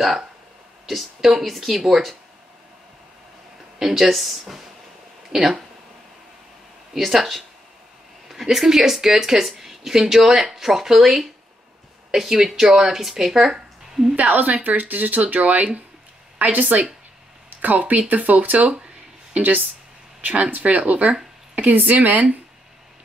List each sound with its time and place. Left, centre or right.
0.8 s speech: centre
3.8 s speech: centre
6.9 s speech: centre
14.1 s speech: right